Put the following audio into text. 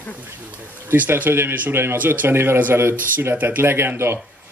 Tisztelt Hölgyeim és Uraim, az 50 évvel ezelőtt született legenda.